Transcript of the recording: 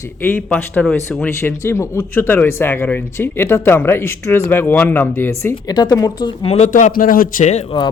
এই পাশটা রয়েছে 19 ইঞ্চি এবং উচ্চতা রয়েছে 11 ইঞ্চি। এটাতে আমরা স্টোরেজ ব্যাগ 1 নাম দিয়েছি। এটাতে মূলত আপনারা হচ্ছে